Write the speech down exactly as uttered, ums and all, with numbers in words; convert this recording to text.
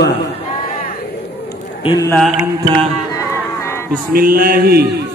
Illa anta. Bismillahi.